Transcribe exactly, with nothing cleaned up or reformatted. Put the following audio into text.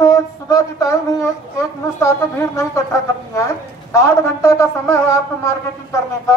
सुबह की टाइम ही एक मुश्त आके भीड़ नहीं इकट्ठा करनी है। आठ घंटे का समय है आपको मार्केटिंग करने का।